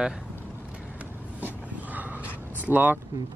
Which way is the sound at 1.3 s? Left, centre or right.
Right.